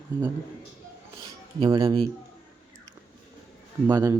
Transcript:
হয়ে গেল। এবারে আমি বাদামি।